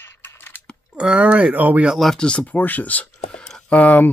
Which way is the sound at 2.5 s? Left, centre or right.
Left.